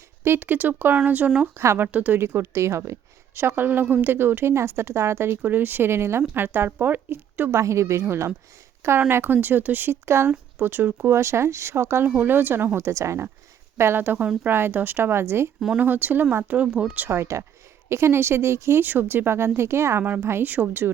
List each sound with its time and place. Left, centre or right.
0.3 s speech: right
1.5 s a woman's voice: right
1.9 s speech: right
2.2 s a woman's voice: right
7.5 s a woman's voice: right
9.0 s speech: right
11.0 s a woman's voice: right
12.0 s speech: right
12.8 s speech: right
14.0 s speech: right
15.8 s speech: right
16.6 s speech: right
17.1 s a woman's voice: right
20.4 s speech: right